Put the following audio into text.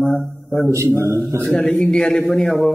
कोशीमा। किनभने इन्डियाले पनि अब।